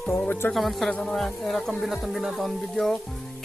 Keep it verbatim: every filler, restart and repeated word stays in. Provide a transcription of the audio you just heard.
তো অবশ্যই কমেন্ট করে জানাবেন এরকম বিনোদন বিনোদন ভিডিও।